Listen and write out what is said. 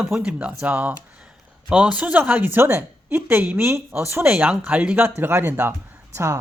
포인트입니다. 자, 수정하기 전에 이때 이미 순의 양 관리가 들어가야 된다. 자,